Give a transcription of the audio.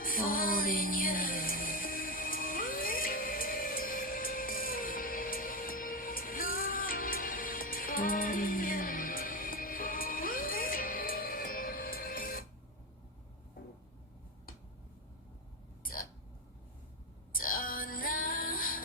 Falling you. Falling you.